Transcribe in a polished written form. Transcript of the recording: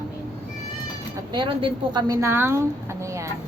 At meron din po kami ng, ano yan,